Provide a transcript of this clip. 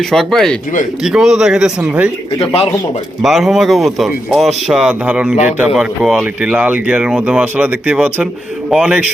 সোহাগ ভাই, জি ভাই। কি কবুতর দেখাইতেছেন ভাই? এটা বারহমা ভাই। বারহমা কবুতর, অসাধারণ গেটআপ আর কোয়ালিটি, লাল গিয়ারের মধ্যে মাশাআল্লাহ দেখতেই পাচ্ছেন অনেক।